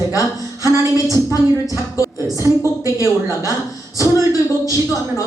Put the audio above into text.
하나님의 지팡이를 잡고 산꼭대기에 올라가 손을 들고 기도하면.